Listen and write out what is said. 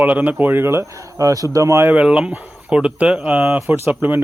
വളരുന്ന കോഴികൾ ശുദ്ധമായ വെള്ളം കൊടുത്ത് ഫുഡ് സപ്ലിമെന്റ്.